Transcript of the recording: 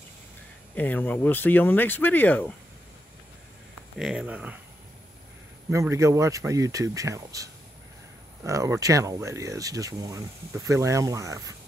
And we'll see you on the next video. And remember to go watch my YouTube channels. Or channel, that is, just one. The PhilAm Life.